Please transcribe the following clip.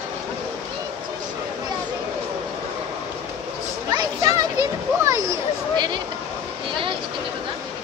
Ой, один поезд.